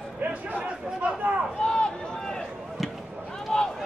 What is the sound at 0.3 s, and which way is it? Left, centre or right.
Speech, right.